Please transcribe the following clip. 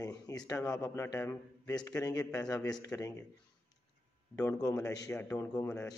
इस टाइम आप अपना टाइम वेस्ट करेंगे, पैसा वेस्ट करेंगे। Don't go Malaysia, don't go Malaysia.